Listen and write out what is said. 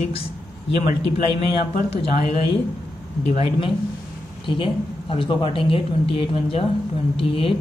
6, ये मल्टीप्लाई में यहाँ पर, तो जहाँ आएगा ये डिवाइड में, ठीक है। अब इसको काटेंगे, 28 1 जा 28।